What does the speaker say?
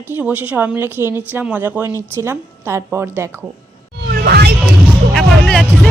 কি বসে সবাই মিলে খেয়ে নিচ্ছিলাম, মজা করে নিচ্ছিলাম। তারপর দেখো এখন আমরা যাচ্ছি।